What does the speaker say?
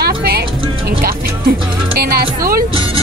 En azul.